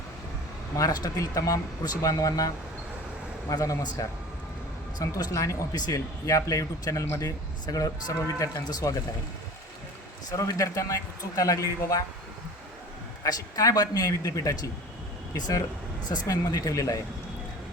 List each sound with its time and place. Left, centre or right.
0.8 s speech: left
3.5 s speech: left
10.2 s speech: left
13.2 s speech: left